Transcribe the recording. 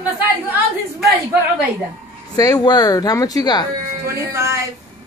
All his money for Ubaida. Say word. How much you got? 25.